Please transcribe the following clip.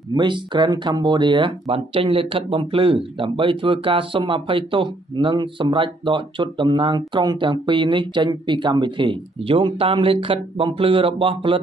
Miss Grand Cambodia បានចេញលិខិតបំភ្លឺដើម្បីធ្វើការសុំអភ័យទោសនិងសម្រេចដកឈុតតំណាងក្រុងទាំងពីរនេះចេញពីកម្មវិធី។ យោងតាមលិខិតបំភ្លឺរបស់ផលិត